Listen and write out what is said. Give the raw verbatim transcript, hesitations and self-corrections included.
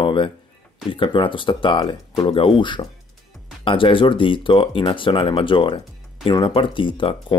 Il campionato statale, quello gaúcho. Ha già esordito in nazionale maggiore, in una partita contro.